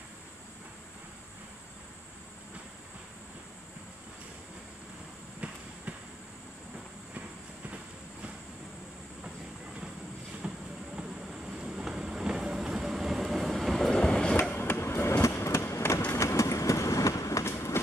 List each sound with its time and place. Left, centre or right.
5.4 s train: centre
10.4 s vehicle: centre
11.0 s train: centre
14.5 s skateboard: left
15.4 s a sound: left
16.1 s train: left